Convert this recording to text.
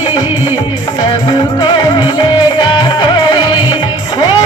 सबको मिलेगा कोई। हो।